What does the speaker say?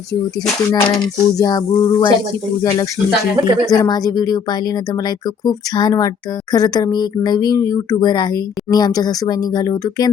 होती सत्यनारायण पूजा, गुरुवारची पूजा लक्ष्मीची. जर माझे व्हिडिओ पाहिले ना तर मला इतकं खूप छान वाटतं. खरं तर मी एक नवीन युट्यूबर आहे. मी आमच्या सासूबाई निघालो होतो. केंद्र.